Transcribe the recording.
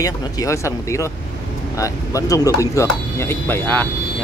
Nó chỉ hơi sần một tí thôi. Đấy, vẫn dùng được bình thường nha, X7A.